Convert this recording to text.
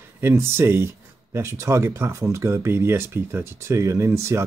In C, the actual target platform is going to be the ESP32, and in C I